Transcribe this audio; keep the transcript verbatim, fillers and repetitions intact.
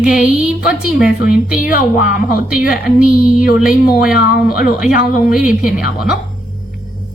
ကယ်ကြီးတွက်ကြည့်မယ်ဆိုရင်သစ်ရွက်ဝါမဟုတ်သစ်ရွက်အနီတို့လိမ္မော်ရောင်တို့အဲ့လိုအရောင်စုံလေးတွေဖြစ်နေတာပေါ့နော်။